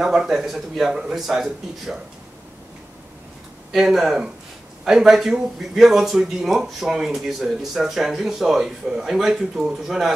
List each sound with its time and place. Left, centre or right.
0.0 s speech: centre
3.7 s speech: centre